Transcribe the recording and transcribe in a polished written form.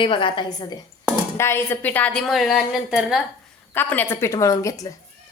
हे बघा, आता हे सध्या डाळीचं पीठ आधी मळलं आणि नंतर ना कापण्याचं पीठ मळून घेतलं.